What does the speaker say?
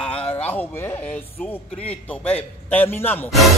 Carajo, ve, Jesucristo, ve, terminamos.